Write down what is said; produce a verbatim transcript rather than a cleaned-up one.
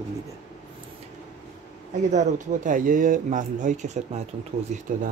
می‌ده. اگه در رابطه با تهیه محلول هایی که خدمتتون توضیح دادم.